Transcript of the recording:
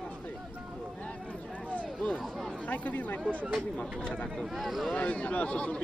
Bă, hai că vin mai încolo și vorbim atunci dacă... Hai, lasă.